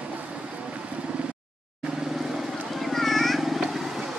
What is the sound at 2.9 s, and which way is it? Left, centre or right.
Vehicle, centre.